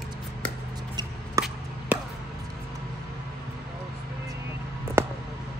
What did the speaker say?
No speed.